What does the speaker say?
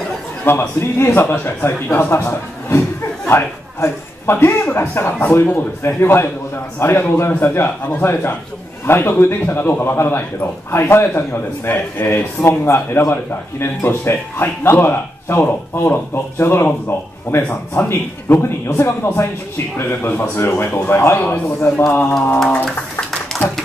まあまあ 3DS は確かに最近確かに。はい。はい。まあゲームがしたかったそういうことですね。ということでございます。ありがとうございました。じゃあ、さやちゃん、納得できたかどうかわからないけど、はい、さやちゃんにはですね、質問が選ばれた記念として、はい、ドアラ、シャオロン、パオロンとチアドラゴンズのお姉さん3人、6人寄せ書きのサイン色紙プレゼントします。おめでとうございます。はい、おめでとうございます。さっき